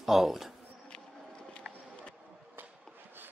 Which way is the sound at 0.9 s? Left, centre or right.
Left.